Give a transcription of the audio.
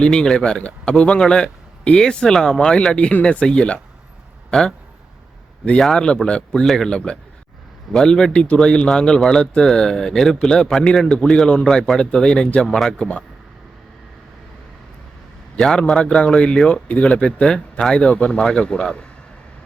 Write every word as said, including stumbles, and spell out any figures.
நீங்களே பாருங்க. அப்போ இவங்களை ஏசலாமா இல்லாட்டி என்ன செய்யலாம்? ஆ, இது யாரில் பிள்ளை? பிள்ளைகளில் பிள்ளை. வல்வெட்டி துறையில் நாங்கள் வளர்த்த நெருப்பில் பன்னிரண்டு புலிகள் ஒன்றாய் படுத்ததை நெஞ்சம் மறக்குமா? யார் மறக்கிறாங்களோ இல்லையோ, இதுகளை பெத்த தாய் தகப்பன் மறக்கக்கூடாது.